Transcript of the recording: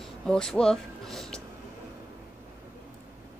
Most worth.